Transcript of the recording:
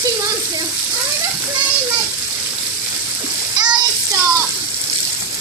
She wants to. I wanna play like Elliot, stop.